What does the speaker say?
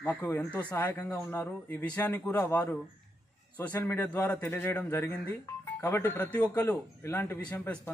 మాకు ఎంతో సహాయకంగా ఉన్నారు. ఈ విషయాన్ని కూడా వారు సోషల్ మీడియా ద్వారా తెలియజేయడం జరిగింది. కాబట్టి ప్రతి ఒక్కరు ఇలాంటి విషయంపై.